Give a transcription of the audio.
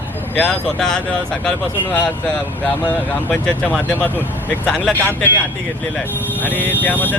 त्या स्वतः आज सकाळपासून आज ग्रामपंचायतच्या माध्यमातून एक चांगलं काम त्यांनी हाती घेतलेलं आहे आणि त्याबद्दल.